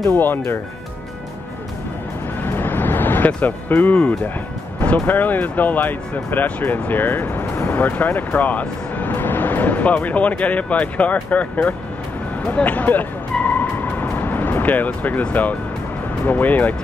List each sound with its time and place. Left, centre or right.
0.1 s speech: left
2.4 s vehicle: left
3.9 s speech: centre
12.4 s music: centre
14.1 s speech: left